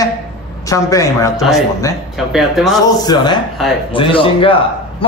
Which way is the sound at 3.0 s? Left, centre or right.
Centre.